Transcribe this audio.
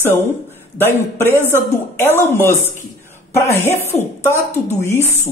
Da empresa do Elon Musk. Para refutar tudo isso,